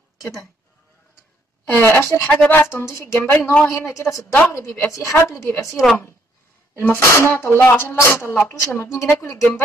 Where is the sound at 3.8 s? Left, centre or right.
Left.